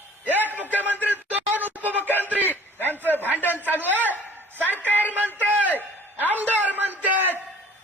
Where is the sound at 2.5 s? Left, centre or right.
Left.